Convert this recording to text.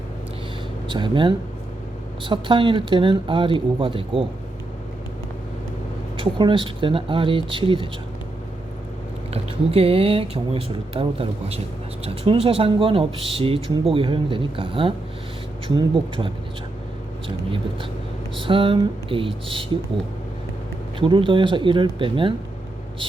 자, 그러면 사탕일 때는 R이 5가 되고 초콜릿일 때는 R이 7이 되죠. 그러니까 두 개의 경우의 수를 따로따로 구하셔야 됩니다. 자, 순서 상관없이 중복이 허용되니까 중복 조합이 되죠. 자, 그럼 얘부터 3H5 둘을 더해서 1을 빼면.